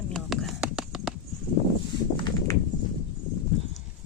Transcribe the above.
Мелкая.